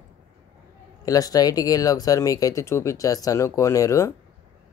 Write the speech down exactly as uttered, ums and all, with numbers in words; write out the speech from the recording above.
ఇలా స్ట్రైట్కి వెళ్ళి ఒకసారి మీకైతే చూపించేస్తాను కోనేరు.